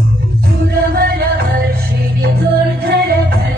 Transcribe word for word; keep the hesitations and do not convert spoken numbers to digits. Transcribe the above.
सुरवरवर्षिणि दुर्धर.